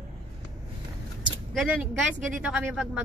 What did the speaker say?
Ganun, guys, ganito kami pag